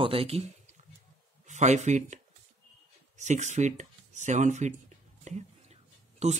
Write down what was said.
होता है कि 5 feet, 6 feet, 7 feet, ठीक है। तो।